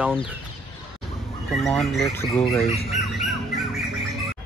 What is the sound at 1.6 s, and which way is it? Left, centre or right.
Speech, centre.